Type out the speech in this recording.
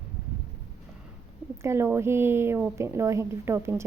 ఇంకా Lohi gift open.